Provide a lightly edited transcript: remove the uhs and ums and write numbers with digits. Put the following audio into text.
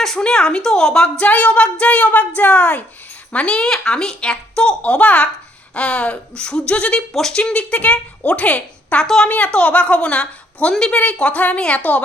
শুনে আমি তো অবাক যাই, অবাক যাই, অবাক যাই। মানে আমি এত অবাক, সূর্য যদি পশ্চিম দিক থেকে ওঠে তা তো আমি এত অবাক হব না, ফন্দীপের এই কথায় আমি এত অবাক।